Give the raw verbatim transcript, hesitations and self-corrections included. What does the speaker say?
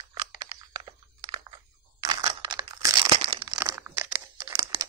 (no speech)